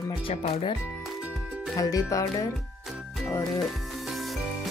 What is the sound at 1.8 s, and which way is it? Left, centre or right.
Speech, left.